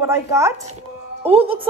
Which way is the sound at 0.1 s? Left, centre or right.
Centre.